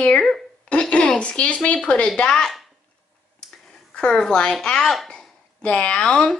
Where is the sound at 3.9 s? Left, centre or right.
Centre.